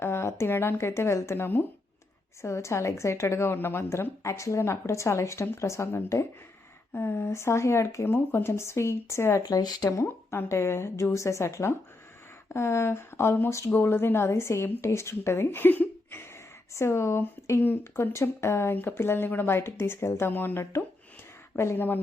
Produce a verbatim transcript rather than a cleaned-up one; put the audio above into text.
తినడానికైతే వెళ్తున్నాము. సో చాలా ఎక్సైటెడ్గా ఉన్నాం అందరం. యాక్చువల్గా నాకు కూడా చాలా ఇష్టం క్రసాంగ్ అంటే. సాహి ఆడికేమో కొంచెం స్వీట్స్ అట్లా ఇష్టము, అంటే జ్యూసెస్ అట్లా. ఆల్మోస్ట్ గోలుది నాది సేమ్ టేస్ట్ ఉంటుంది. సో ఇం కొంచెం ఇంకా పిల్లల్ని కూడా బయటకు తీసుకెళ్తాము అన్నట్టు వెళ్ళినాం.